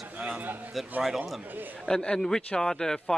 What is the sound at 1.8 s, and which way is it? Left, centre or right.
A man's voice, centre.